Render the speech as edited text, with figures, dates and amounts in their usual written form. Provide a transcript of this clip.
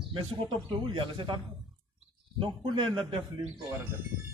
Mais su ko toppatoowul, Yàlla seetaan ko. Donc ku ne na def li mu ko war a def.